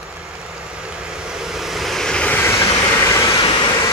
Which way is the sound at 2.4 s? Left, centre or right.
Left.